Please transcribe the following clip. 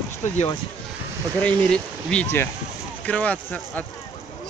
Что делать? По крайней мере, видите, скрываться от